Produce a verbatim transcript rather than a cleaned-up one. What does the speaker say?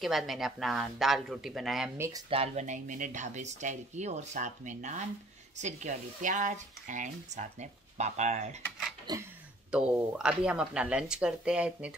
के बाद मैंने अपना दाल रोटी बनाया, मिक्स दाल बनाई मैंने ढाबे स्टाइल की, और साथ में नान, सिरके वाली प्याज एंड साथ में पापड़। तो अभी हम अपना लंच करते हैं। इतनी।